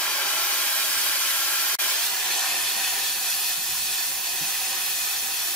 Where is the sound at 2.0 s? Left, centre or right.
Centre.